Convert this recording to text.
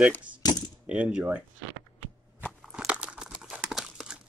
6. Enjoy.